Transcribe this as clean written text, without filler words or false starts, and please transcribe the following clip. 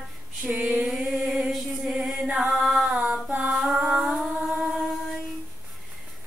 শেষ যে না পাই।